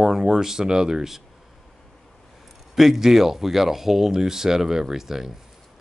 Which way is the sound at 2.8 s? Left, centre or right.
Centre.